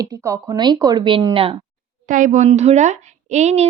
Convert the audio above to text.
এটি কখনোই করবেন না। তাই বন্ধুরা, এই।